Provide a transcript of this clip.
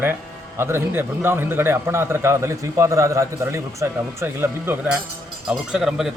ಅದರ ಹಿಂದೆ ಬೃಂದಾವನ ಹಿಂದುಗಡೆ ಅಪ್ಪಣಾತರ ಕಾಲದಲ್ಲಿ ಶ್ರೀಪಾದರಾಜರು ಹಾಕಿದ ಅರಳಿ ವೃಕ್ಷ ಇತ್ತು. ಆ ವೃಕ್ಷ ಇಲ್ಲ ಬಿದ್ದೋಗಿದೆ. ಆ ವೃಕ್ಷಕ್ಕೆ ರಂಬಗೆ.